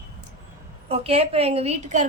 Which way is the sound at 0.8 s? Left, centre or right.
Centre.